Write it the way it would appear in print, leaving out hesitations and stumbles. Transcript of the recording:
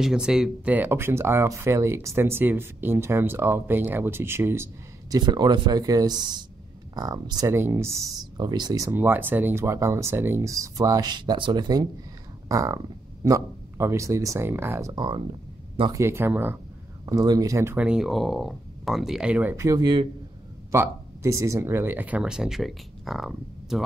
As you can see, their options are fairly extensive in terms of being able to choose different autofocus settings, obviously some light settings, white balance settings, flash, that sort of thing. Not obviously the same as on Nokia camera on the Lumia 1020 or on the 808 PureView, but this isn't really a camera-centric device.